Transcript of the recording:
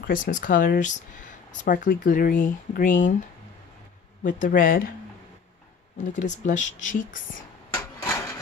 Christmas colors, sparkly glittery green with the red. Look at his blush cheeks.